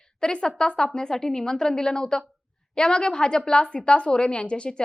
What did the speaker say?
तरी सत्ता स्थापनेसाठी निमंत्रण दिलं नव्हतं. यामागे भाजपला सीता सोरेन यांच्याशी.